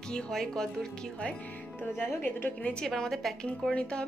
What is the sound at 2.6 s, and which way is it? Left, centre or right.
A woman's voice, centre.